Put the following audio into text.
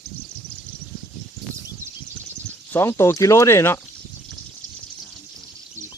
2 ตัวกิโลเด้เนาะ